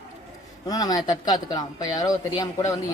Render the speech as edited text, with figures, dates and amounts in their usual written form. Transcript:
இன்னும் நம்ம தற்காத்துக்கலாம். இப்போ யாரோ தெரியாமல் கூட வந்து.